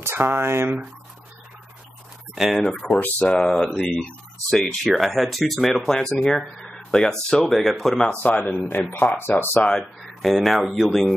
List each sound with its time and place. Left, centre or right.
0.0 s speech: right
2.3 s speech: centre
8.2 s a man's voice: left
9.6 s speech: centre
10.2 s speech: centre